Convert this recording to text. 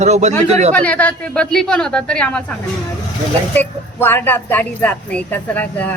सर्व बदली केली मंजुरी पण येतात, ते बदली पण होतात, तरी आम्हाला सांगण्यात नाही आली. प्रत्येक वार्डात गाडी जात नाही, कचरा.